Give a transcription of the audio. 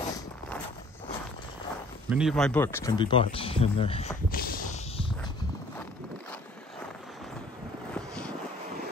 Many of my books can be bought in there.